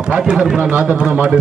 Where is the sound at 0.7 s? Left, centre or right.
Right.